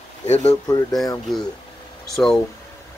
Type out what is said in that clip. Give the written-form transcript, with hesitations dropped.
It looked pretty damn good. So.